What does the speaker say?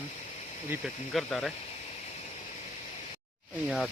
રીપેકિંગ કરતા રહે. અહીંયા.